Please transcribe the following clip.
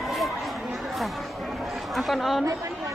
ចាអរគុណអូន។